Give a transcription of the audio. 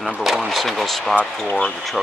Number one single spot for the Trojans.